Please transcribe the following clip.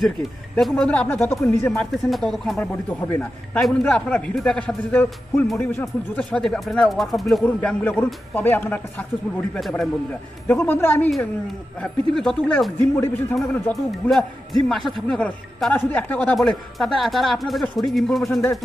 নিজেকে। দেখুন বন্ধুরা, আপনার যতক্ষণ নিজে মারতেছেন না ততক্ষণ আপনার বডি তো হবে না। তাই বন্ধুরা, আপনারা ভিডিও দেখার সাথে সাথে ফুল মোটিভেশন, ফুল জোশের সাথে আপনারা ওয়ার্কআউটগুলো করুন, ব্যায়ামগুলো করুন, তবে আপনারা একটা সাকসেসফুল বডি পেতে পারেন বন্ধুরা। দেখুন বন্ধুরা, আমি পৃথিবীতে যতগুলো জিম মোটিভেশন থাকুক না কেন, যতগুলো জিম মাস্টার থাকুক না কেন, তারা শুধু একটা কথা বলে, তারা আপনাদেরকে সঠিক ইনফরমেশন দেয়।